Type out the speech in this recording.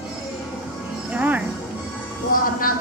You are. Well, I'm not.